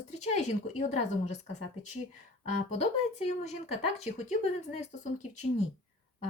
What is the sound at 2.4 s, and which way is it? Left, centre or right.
Speech, left.